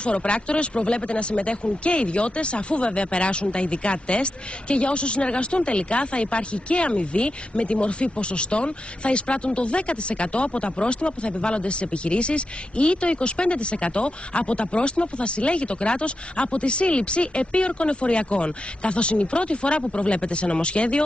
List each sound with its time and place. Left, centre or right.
0.0 s speech: left